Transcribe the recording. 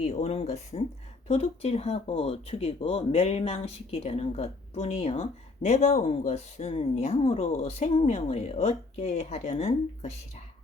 오는 것은 도둑질하고 죽이고 멸망시키려는 것뿐이요 내가 온 것은 양으로 생명을 얻게 하려는 것이라.